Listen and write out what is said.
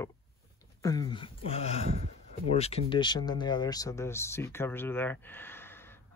In worse condition than the other, so the seat covers are there.